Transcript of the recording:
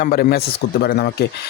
নাম্বারে মেসেজ করতে পারেন আমাকে।